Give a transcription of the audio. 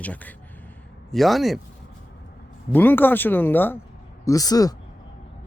Yani bunun karşılığında ısı.